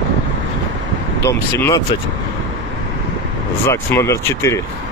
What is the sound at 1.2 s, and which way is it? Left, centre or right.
Speech, centre.